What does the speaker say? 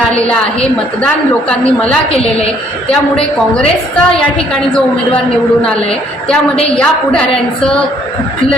मिळालेला आहे, मतदान लोकांनी मला केलेलं आहे. त्यामुळे काँग्रेसचा या ठिकाणी जो उमेदवार निवडून आला आहे, त्यामध्ये या पुढाऱ्यांचं कुठलं